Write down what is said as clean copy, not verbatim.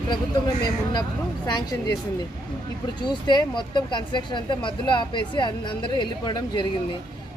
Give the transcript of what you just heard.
ప్రభుత్వంలో మేము ఉన్నప్పుడు శాంక్షన్ చేసింది. ఇప్పుడు చూస్తే మొత్తం కన్స్ట్రక్షన్ అంతా మధ్యలో ఆపేసి అందరూ వెళ్ళిపోవడం జరిగింది.